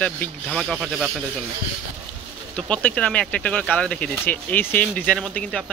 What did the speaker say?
Big ধামাকা offer যাবে আপনাদের জন্য। তো প্রত্যেকটার আমি একটা একটা করে কালার দেখিয়ে দিচ্ছি। এই সেম ডিজাইনের মধ্যে কিন্তু আপনার।